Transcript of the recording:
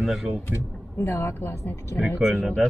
На желтый. Да, классные такие. Прикольно, да?